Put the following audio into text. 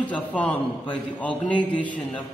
Are formed by the organization of